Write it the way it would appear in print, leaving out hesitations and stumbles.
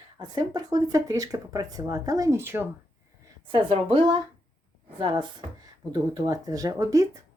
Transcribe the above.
А цим приходиться трішки попрацювати, але нічого. Все зробила. Зараз буду готувати вже обід.